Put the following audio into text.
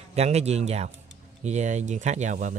Gắn cái viên vào, viên khác vào và mình.